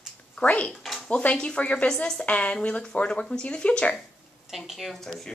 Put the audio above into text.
Great. Well, thank you for your business, and we look forward to working with you in the future. Thank you. Thank you.